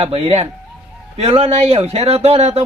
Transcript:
ભૈરાન પેલો ના અવસર હતો ને તો.